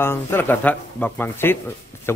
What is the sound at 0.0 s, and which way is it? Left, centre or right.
Speech, centre.